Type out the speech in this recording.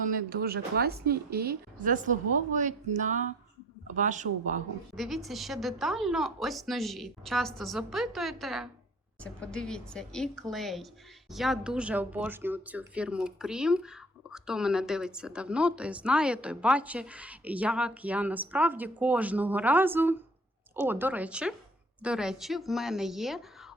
Вони дуже класні і заслуговують на вашу увагу. Дивіться ще детально, ось ножі. Часто запитуєте, подивіться, і клей. Я дуже обожнюю цю фірму Prym. Хто мене дивиться давно, той знає, той бачить, як я насправді кожного разу. О, до речі, в мене є.